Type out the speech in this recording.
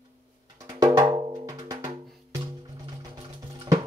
(no speech)